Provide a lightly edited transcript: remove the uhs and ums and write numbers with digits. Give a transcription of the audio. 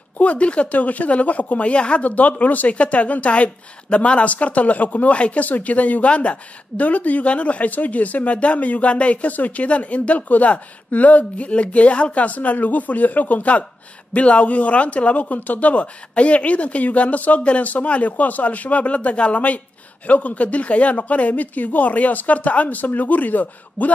Kuwa dilka toogashada lagu xukumay ayaa hadda dood culus ay ka taagan tahay. Dhammaan askarta la xukumay waxay kasoo jeedaan Uganda. Dowladda Uganda waxay soo jeedisay maadaama Uganda ay kasoo jeedaan in dalkooda loo la geeyo, halkaasna lagu fuliyo xukunka. Bilowgii horaantii 2007 ayay ciidanka Uganda soo galeen Soomaaliya, kuwaasoo Al-Shabaab la dagaalamay. Xukunka dilka ayaa noqonaya midkii ugu horreeya askarta AMISOM lagu rido gudaha.